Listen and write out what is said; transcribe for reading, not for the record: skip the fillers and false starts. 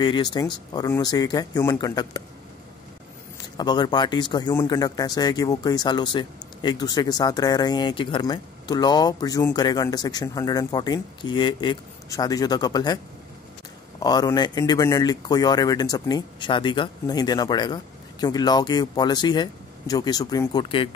Various things, और उनमें से एक है ह्यूमन कंडक्ट। अब अगर पार्टीज़ का ह्यूमन कंडक्ट ऐसा है कि वो कई सालों से एक दूसरे के साथ रह रहे हैं एक ही घर में, तो लॉ प्रिज्यूम करेगा अंडर सेक्शन 114 कि ये एक शादीशुदा कपल है और उन्हें इंडिपेंडेंटली कोई और एविडेंस अपनी शादी का नहीं देना पड़ेगा, क्योंकि लॉ की पॉलिसी है जो कि सुप्रीम कोर्ट के एक